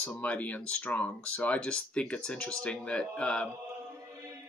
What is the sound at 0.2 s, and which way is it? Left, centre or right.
Speech, left.